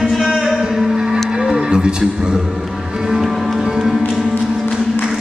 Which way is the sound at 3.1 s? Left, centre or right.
Centre.